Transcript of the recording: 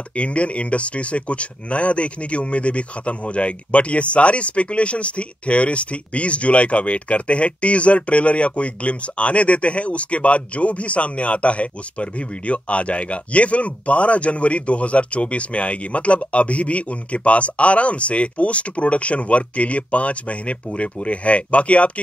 Indian industry से कुछ नया देखने की उम्मीदें भी खत्म हो जाएगी। बट ये सारी स्पेकुलेशंस थी, थियोरीज थी। 20 जुलाई का वेट करते हैं, टीजर, ट्रेलर या कोई ग्लिम्प्स आने देते हैं, उसके बाद जो भी सामने आता है उस पर भी वीडियो आ जाएगा। ये फिल्म 12 जनवरी 2024 में आएगी, मतलब अभी भी उनके पास आराम से post production work के लिए 5 महीने पूरे पूरे है। बाकी आपकी